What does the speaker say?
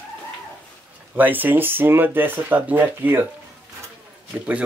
Vai ser em cima dessa tabinha aqui, ó. Depois eu